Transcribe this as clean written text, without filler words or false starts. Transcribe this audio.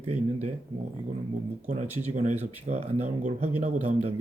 꽤 있는데 뭐 이거는 뭐 묶거나 지지거나 해서 피가 안 나오는 걸 확인하고 다음 단계.